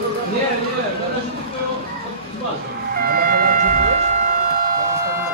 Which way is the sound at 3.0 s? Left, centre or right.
Right.